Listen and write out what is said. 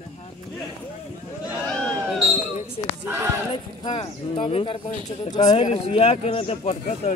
एक से एक जीते नहीं फूफा तब एकर बहन चोद। काहे रिसिया के ना ते पटकत।